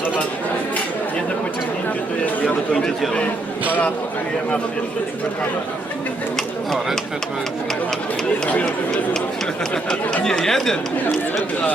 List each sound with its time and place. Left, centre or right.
2.2 s a sound: left
9.7 s speech: left
10.2 s speech: centre